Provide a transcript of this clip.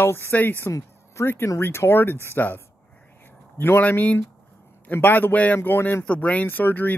They'll say some freaking retarded stuff. You know what I mean? And by the way, I'm going in for brain surgery.